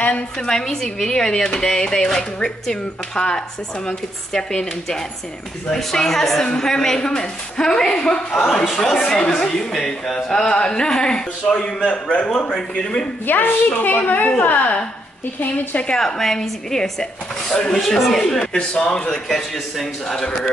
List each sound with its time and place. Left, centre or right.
0.5 s a woman's voice: centre
13.3 s a woman's voice: left
16.0 s a woman's voice: centre
18.4 s a man's voice: centre
19.2 s a woman's voice: centre
20.2 s a man's voice: centre